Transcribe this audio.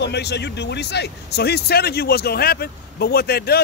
Make sure you do what he say. So he's telling you what's going to happen, but what that does.